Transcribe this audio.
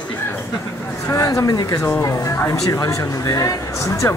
서현 선배님께서 MC를 봐주셨는데 진짜.